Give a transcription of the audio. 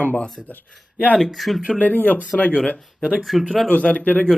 Bahseder. Yani kültürlerin yapısına göre ya da kültürel özelliklere göre.